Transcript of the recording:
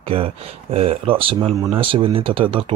رأس مال مناسب ان انت تقدر.